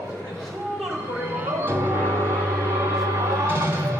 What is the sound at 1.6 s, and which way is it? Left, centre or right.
Music, right.